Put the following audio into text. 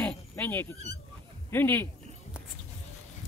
Menjél kicsit. Tündi!